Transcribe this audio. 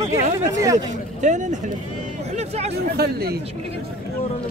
ما تحلف حتى أنا نحلف. وحلفت عاد وخليه.